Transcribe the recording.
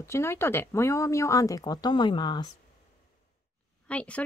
っちの糸で模様編みを編んでいこうと思います。はい、それ